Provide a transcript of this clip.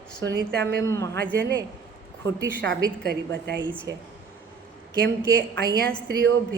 Sunita ma'am મહાજને ખોટી સાબિત કરી બતાવી છે. કેમકે અહીંયા સ્ત્રીઓ.